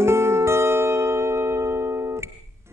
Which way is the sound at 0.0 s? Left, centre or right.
Right.